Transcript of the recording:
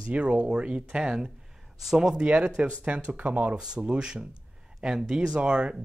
or E10, some of the additives tend to come out of solution. And these are